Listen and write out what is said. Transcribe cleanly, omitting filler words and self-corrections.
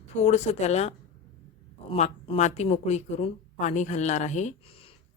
थोडंसं त्याला माती मोकळी करून पाणी घालणार आहे.